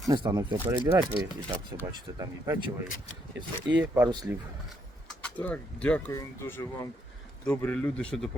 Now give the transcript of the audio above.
Не стану все перебирати, ви і так все бачите, там і печиво, і все. І пару слів. Так, дякуємо дуже вам, добрі люди, що допомогли.